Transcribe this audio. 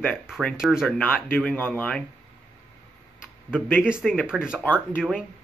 That printers are not doing online? The biggest thing that printers aren't doing